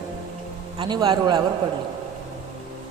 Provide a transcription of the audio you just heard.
आणि वारुळावर पडली.